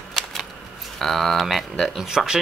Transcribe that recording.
And the instruction